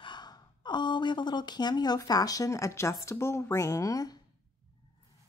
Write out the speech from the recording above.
Oh, we have a little Cameo Fashion adjustable ring.